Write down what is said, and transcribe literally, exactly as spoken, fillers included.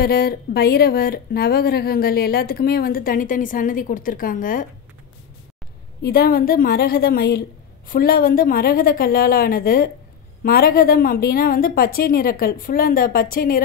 பைரவர், நவகிரகங்கள் எல்லாத்துக்குமே வந்து தனித்தனி சன்னதி கொடுத்துருக்காங்க. இதான் வந்து மரகத மயில். ஃபுல்லாக வந்து மரகத கல்லால் ஆனது. மரகதம் அப்படின்னா வந்து பச்சை நிறக்கல். ஃபுல்லாக அந்த பச்சை நிற.